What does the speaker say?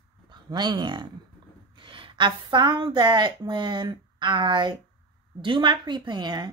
Plan. I found that when I do my pre-plan